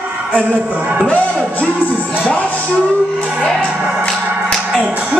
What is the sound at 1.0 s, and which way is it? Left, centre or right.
Music, left.